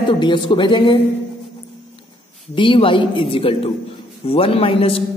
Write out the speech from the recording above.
तो dx को भेजेंगे, dy is equal to 1 minus.